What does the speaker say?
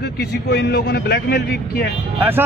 किसी को इन लोगों ने ब्लैकमेल भी किया है? ऐसा।